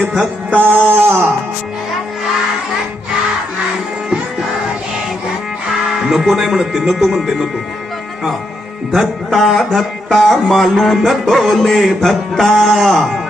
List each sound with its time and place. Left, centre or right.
0.5 s music: left
1.0 s music: right
6.1 s speech: centre
6.8 s music: centre
8.9 s music: centre